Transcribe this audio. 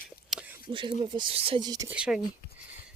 Muszę chyba was wsadzić do kieszeni.